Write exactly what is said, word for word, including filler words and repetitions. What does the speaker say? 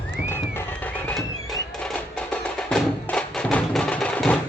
(no speech)